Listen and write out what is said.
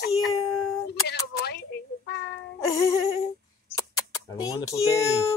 You. Yeah, boy. Bye. Have a wonderful day.